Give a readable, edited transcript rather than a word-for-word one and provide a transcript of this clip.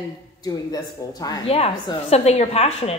Doing this full time. Yeah, so something you're passionate